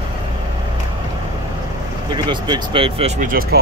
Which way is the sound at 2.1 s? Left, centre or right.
Centre.